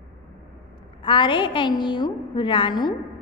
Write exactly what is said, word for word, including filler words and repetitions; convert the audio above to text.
R A N U Ranu.